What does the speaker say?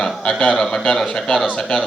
ಅಕಾರ ಮಕಾರ ಶಕಾರ ಸಕಾರ.